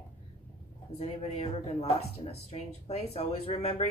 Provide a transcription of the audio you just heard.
Has anybody ever been lost in a strange place? Always remember